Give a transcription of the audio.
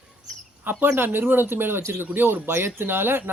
அப்போ நான் நிறுவனத்து மேலே வச்சிருக்கக்கூடிய ஒரு பயத்தினால.